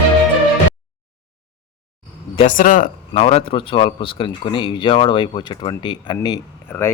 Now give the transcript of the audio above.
దసరా నవరాత్రి ఉత్సవాలు పురస్కరించుకుని విజయవాడ వైపు వచ్చేటువంటి అన్ని.